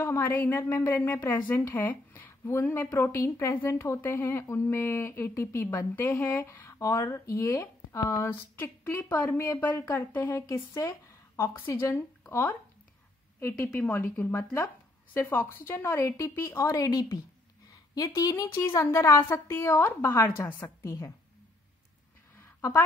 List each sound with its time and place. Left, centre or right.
0.0 s a woman's voice: left
20.8 s speech: left
22.6 s a woman's voice: left